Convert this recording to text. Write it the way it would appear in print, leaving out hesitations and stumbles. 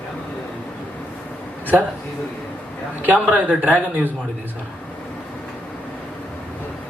Sir, camera ಇದೆ, dragon use ಮಾಡಿದ್ದೀವಿ sir.